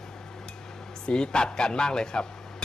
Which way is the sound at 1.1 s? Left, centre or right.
Left.